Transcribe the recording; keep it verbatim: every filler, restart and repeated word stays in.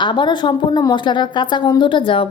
আবারও সম্পূর্ণ মশলাটার কাঁচা গন্ধটা যাওয়া।